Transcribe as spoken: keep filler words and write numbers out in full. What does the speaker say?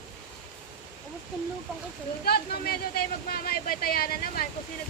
Ubos ng lupang ito. Dudot, mamaya daw tayo magmamaibay tayana naman kung sino.